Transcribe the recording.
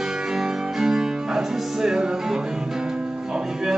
Hát visszajön a élet, amíg.